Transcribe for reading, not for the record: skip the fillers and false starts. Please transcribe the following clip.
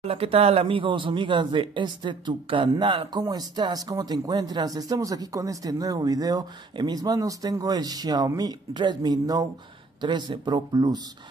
Hola, ¿qué tal amigos, amigas de este tu canal? ¿Cómo estás? ¿Cómo te encuentras? Estamos aquí con este nuevo video. En mis manos tengo el Xiaomi Redmi Note 13 Pro Plus.